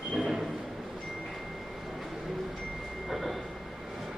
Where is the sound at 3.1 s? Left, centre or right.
Centre.